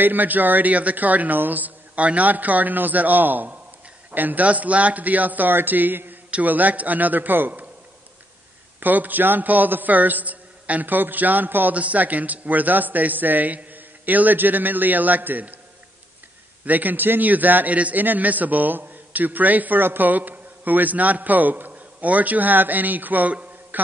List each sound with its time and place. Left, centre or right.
0.0 s a man's voice: right
8.7 s a man's voice: right
16.6 s a man's voice: right
23.7 s a sound: right